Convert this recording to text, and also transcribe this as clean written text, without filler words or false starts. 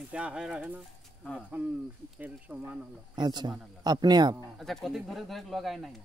क्या है रहे ना, এখন फिर समान হলো। अच्छा, अपने आप। अच्छा, कतिक धरे धरे लगाए नहीं?